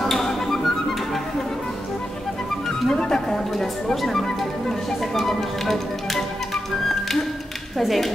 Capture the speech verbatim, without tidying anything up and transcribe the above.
Ну, вот такая более сложная, многофигурная. Сейчас я к вам поближе пойду. Хозяйка.